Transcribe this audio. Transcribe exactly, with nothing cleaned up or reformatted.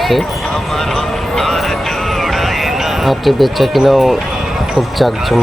হাটে বেচা কেনাও খুব জাঁকজমক।